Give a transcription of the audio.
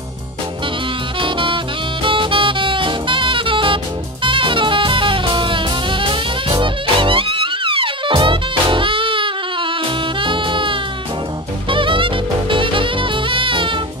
(no speech)